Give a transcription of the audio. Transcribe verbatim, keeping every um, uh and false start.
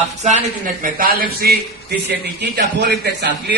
Αυξάνει την εκμετάλλευση, τη σχετική και απόλυτη εξαθλίωση.